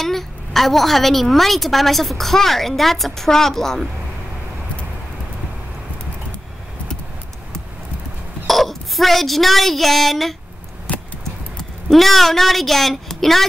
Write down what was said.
I won't have any money to buy myself a car, and that's a problem. Oh, fridge, not again. No, not again. You're not